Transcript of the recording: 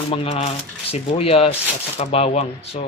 Mga sibuyas at saka bawang. So